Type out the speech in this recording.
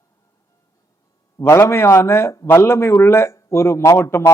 வளமையான வல்லமை உள்ள ஒரு மாவட்டமாக.